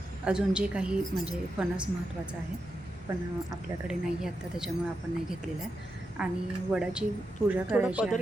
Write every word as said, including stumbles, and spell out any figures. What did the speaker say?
अजून जे काही म्हणजे फणस महत्त्वाचं आहे, पण आपल्याकडे नाही आहे आत्ता, त्याच्यामुळे आपण नाही घेतलेलं आहे. आणि वडाची पूजा करायची आहे.